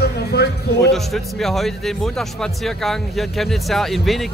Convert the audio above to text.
Unterstützen wir heute den Montagsspaziergang hier in Chemnitz. Ja, in wenigen